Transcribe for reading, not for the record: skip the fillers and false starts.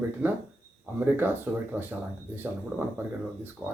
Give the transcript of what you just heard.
పెట్టిన America, Soviet Russia లాంటి దేశాలను కూడా మనం పరిగణలో తీసుకోవాలి.